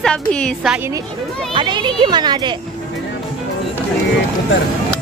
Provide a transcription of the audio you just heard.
Bisa-bisa ini. Ada ini gimana, Adek? Diputar.